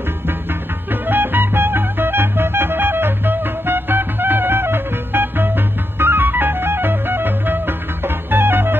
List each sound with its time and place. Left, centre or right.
1.0 s music: right